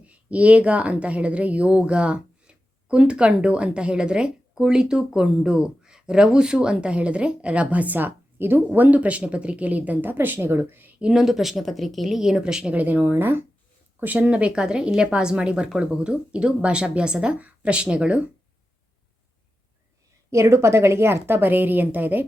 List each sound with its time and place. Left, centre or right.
0.0 s speech: right
11.0 s speech: centre
12.7 s speech: right
14.3 s speech: right
20.3 s a woman's voice: right